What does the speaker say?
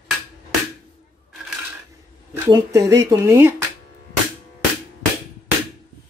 بتقوم تهديته منيح.